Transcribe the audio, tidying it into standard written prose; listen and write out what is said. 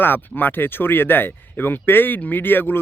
আলাপ মাঠে ছড়িয়ে দেয় এবং পেইড মিডিয়াগুলো।